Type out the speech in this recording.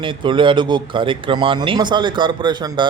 తొలి అడుగు కార్యక్రమాన్ని పద్మశాలి కార్పొరేషన్.